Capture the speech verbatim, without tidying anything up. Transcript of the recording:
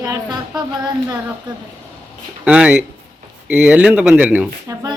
ಎರಡು ಸಾವಿರ ರೂಪಾಯಿ ಬರಂದ ರೊಕ್ಕದ. ಹಾಂ, ಎಲ್ಲಿಂದ ಬಂದಿರಿ ನೀವು? ಹೆಬ್ಬಳ್ಳಿ.